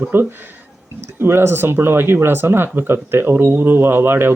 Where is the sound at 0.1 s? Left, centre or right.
Right.